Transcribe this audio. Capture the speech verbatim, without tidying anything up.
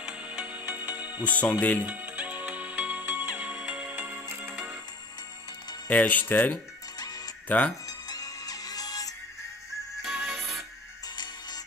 O som dele é estéreo, tá?